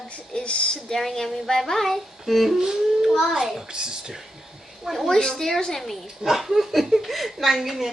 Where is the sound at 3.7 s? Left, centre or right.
Right.